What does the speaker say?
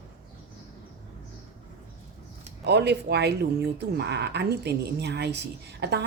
Olive oil လိုမျိုးသူ့မှာအာနိသင်တွေအများကြီးရှိအသား။